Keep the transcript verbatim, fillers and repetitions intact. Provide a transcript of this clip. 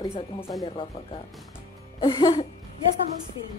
Risa cómo sale Rafa acá. Ya estamos filmando.